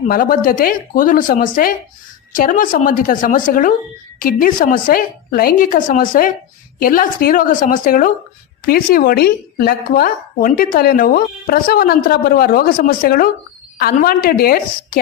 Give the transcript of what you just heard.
ಮಲಬದ್ಧತೆ, ಕೂದಲು ಸಮಸ್ಯೆ, ಚರ್ಮ ಸಂಬಂಧಿತ ಸಮಸ್ಯೆಗಳು, ಕಿಡ್ನಿ ಸಮಸ್ಯೆ, ಲೈಂಗಿಕ ಸಮಸ್ಯೆ, ಎಲ್ಲ ಸ್ತ್ರೀರೋಗ ಸಮಸ್ಯೆಗಳು, PCOD, ಲಕ್ವ, ಒಂಟಿ ತಲೆನೋವು, ಪ್ರಸವ ನಂತರ ಬರುವ ರೋಗ ಸಮಸ್ಯೆಗಳು, ಅನ್ವಾಂಟೆಡ್ ಹೇರ್ಸ್.